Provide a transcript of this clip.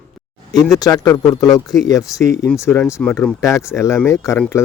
இந்த டிராக்டர் பொறுத்தளவுக்கு FC, insurance மற்றும் டேக்ஸ் எல்லாமே கரண்ட்டில்.